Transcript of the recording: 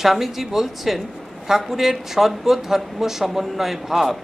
স্বামীজি বলছেন, ঠাকুরের সর্বধর্ম সমন্বয় ভাব।